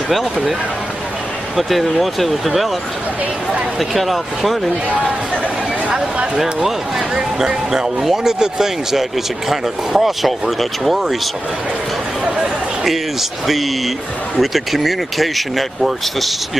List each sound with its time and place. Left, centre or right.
1.6 s speech: centre
3.9 s speech: centre
6.3 s speech: centre
14.4 s speech: centre